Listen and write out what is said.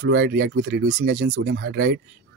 Fluoride react with reducing agent sodium hydride.